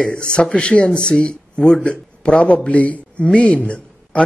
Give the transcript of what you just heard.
Sufficiency would probably mean.